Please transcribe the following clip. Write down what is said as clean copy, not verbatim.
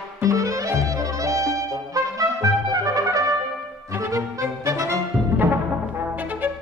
(no speech)